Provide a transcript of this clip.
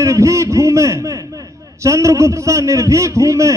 निर्भीक हूं मैं, चंद्रगुप्त सा निर्भीक हूं मैं।